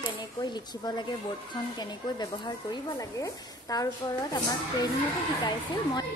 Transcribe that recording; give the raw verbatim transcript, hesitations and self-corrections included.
কেনেকৈ লিখিব লাগে, বৰ্ডখন কেনেকৈ ব্যৱহাৰ কৰিব লাগে, তাৰ ওপৰত আমাক ট্ৰেইনিঙতে শিকাইছিল। মই।